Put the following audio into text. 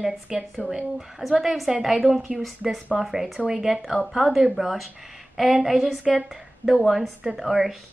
Let's get to it. As what I've said, I don't use this puff, right? So I get a powder brush and I just get the ones that are